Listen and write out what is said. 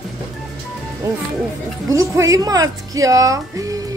Of of of. Bunu koyayım mı artık ya?